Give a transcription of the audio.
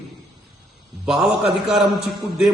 బావకు అధికారం చిక్కుద్దే.